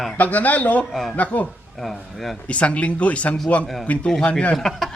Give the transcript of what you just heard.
Pag nanalo, nako, Yan. Isang linggo, isang buwang, kwentuhan yan.